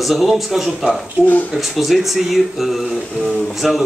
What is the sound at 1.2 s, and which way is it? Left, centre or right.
Speech, left.